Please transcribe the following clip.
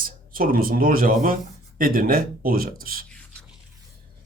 Sorumuzun doğru cevabı Edirne olacaktır.